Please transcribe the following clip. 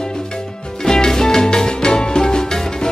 (no speech)